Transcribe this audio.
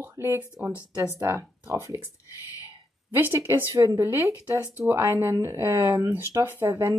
Legst und das da drauf legst. Wichtig ist für den Beleg, dass du einen Stoff verwendest,